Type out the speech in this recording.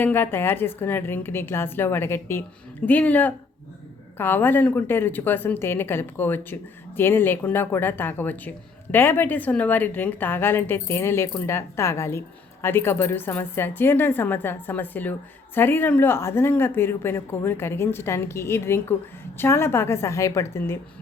విధంగా తయారు చేసుకున్న డ్రింక్ని గ్లాస్లో వడగట్టి దీనిలో కావాలనుకుంటే రుచి కోసం తేనె కలుపుకోవచ్చు. తేనె లేకుండా కూడా తాగవచ్చు. డయాబెటీస్ ఉన్నవారి డ్రింక్ తాగాలంటే తేనె లేకుండా తాగాలి. అధిక బరువు సమస్య, జీర్ణ సమస్యలు, శరీరంలో అదనంగా పెరిగిపోయిన కొవ్వును కరిగించడానికి ఈ డ్రింకు చాలా బాగా సహాయపడుతుంది.